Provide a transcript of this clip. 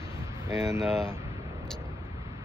And